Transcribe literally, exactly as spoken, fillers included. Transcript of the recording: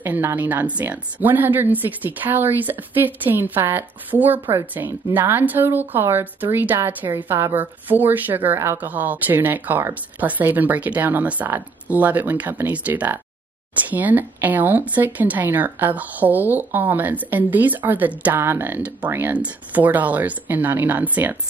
and ninety-nine cents. one hundred sixty calories, fifteen fat, four protein, nine total carbs, three dietary fiber, four sugar alcohol, two net carbs. Plus they even break it down on the side. Love it when companies do that. ten ounce container of whole almonds, and these are the Diamond brand, four dollars and ninety-nine cents.